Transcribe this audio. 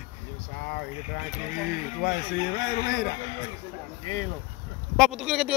Ellos saben que te van a escribir. Tú vas a decir, mira, tranquilo. Papo, ¿tú crees que